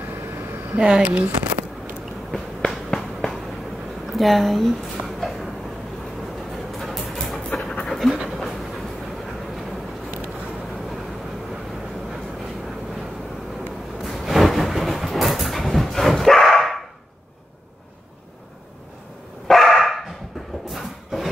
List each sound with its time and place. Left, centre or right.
0.7 s speech: centre
1.1 s speech: right
2.7 s a sound: centre
6.5 s dog: centre
7.8 s pant: centre
8.3 s train: centre
14.0 s a sound: centre
19.4 s dog: centre
20.7 s a sound: centre